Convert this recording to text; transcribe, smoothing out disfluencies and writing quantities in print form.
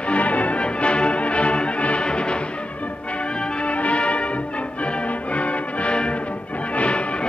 (no speech)